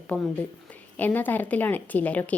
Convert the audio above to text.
ഒപ്പമുണ്ട് എന്ന തരത്തിലാണ് ചിലരൊക്കെ.